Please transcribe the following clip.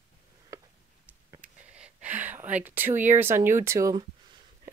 Like 2 years on YouTube.